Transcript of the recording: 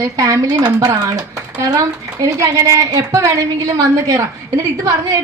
Family മെമ്പറാണ്. കാരണം എനിക്കങ്ങനെ എപ്പോൾ വേണമെങ്കിലും വന്ന് കയറാം. എന്നിട്ട് ഇത് പറഞ്ഞു.